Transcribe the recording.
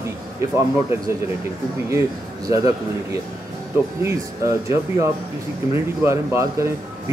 If I am not exaggerating, क्योंकि ये ज़्यादा कम्युनिटी है। तो प्लीज़ जब भी आप किसी कम्युनिटी के बारे में बात करें।